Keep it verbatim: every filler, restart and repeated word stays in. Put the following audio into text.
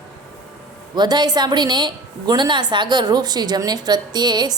વધાઈ સાંભળીને ગુણના સાગર રૂપ શ્રી જમનેશ પ્રત્યે.